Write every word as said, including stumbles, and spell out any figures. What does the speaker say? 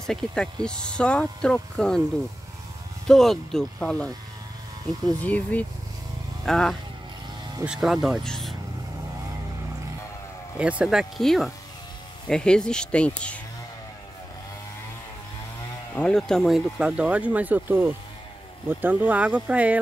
Essa aqui tá aqui só trocando todo o palanque, inclusive a, os cladódios. Essa daqui, ó, é resistente. Olha o tamanho do cladódio, mas eu tô botando água para ela.